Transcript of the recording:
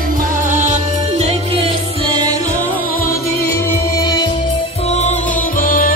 Не ќе се роди.